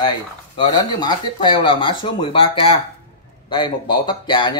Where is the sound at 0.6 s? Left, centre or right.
Centre.